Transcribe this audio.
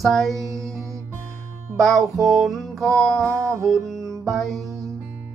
Say, bao khốn khó vụt bay.